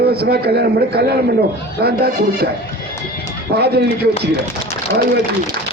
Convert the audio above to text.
இலவசமா கல்யாணம் பண்ண, கல்யாணம் பண்ணோம், நான் தான் கொடுத்தேன். பாதியில் நிக்க வச்சுக்கிறேன்.